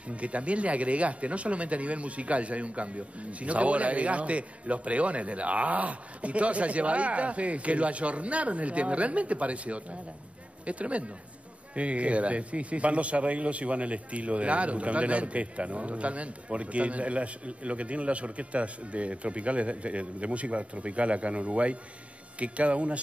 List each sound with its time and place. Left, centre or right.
0.1 s speech: right